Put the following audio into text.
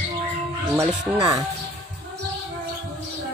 Umalis na.